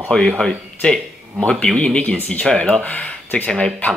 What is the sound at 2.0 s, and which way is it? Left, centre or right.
Speech, left.